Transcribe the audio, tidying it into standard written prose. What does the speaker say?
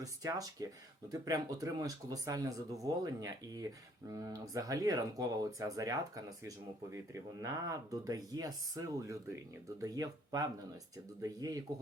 Розтяжки, ну ти прям отримуєш колосальне задоволення, і взагалі ранкова оця зарядка на свіжому повітрі, вона додає сил людині, додає впевненості, додає якогось.